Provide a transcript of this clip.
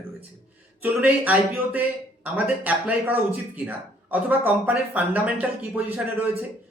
রয়েছে। চলুন এই আইপিওতে আমাদের অ্যাপ্লাই করা উচিত কিনা অথবা কোম্পানির ফান্ডামেন্টাল কি পজিশনে রয়েছে,